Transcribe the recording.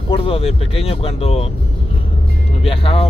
Recuerdo de pequeño cuando viajaba.